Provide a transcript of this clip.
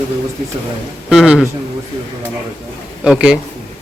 व्यवस्थित सगळं आहे. व्यवस्थित होतं जनावरांचं. ओके.